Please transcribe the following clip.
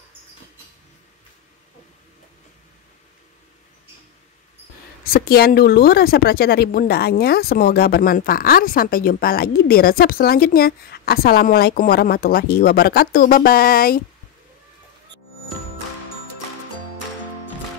Sekian dulu resep receh dari Bunda Anya, semoga bermanfaat. Sampai jumpa lagi di resep selanjutnya. Assalamualaikum warahmatullahi wabarakatuh. Bye-bye.